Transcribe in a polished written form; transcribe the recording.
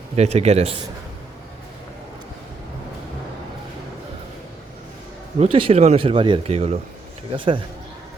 এটা হচ্ছে গ্যারেজ। রুচিশীল মানুষের বাড়ি আর কি এগুলো, ঠিক আছে।